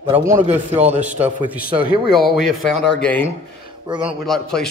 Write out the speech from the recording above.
But I want to go through all this stuff with you. So here we are. We have found our game. We'd like to play.